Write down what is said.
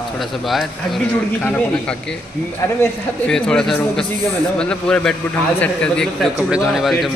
थोड़ा सा बाहर हड्डी जुड़ गई थी खाना वाना खा के। अरे मेरे साथ फिर थोड़ा सा रूम का मतलब पूरा बेड बुड हमने सेट कर दिया, जो कपड़े धोने वाले थे।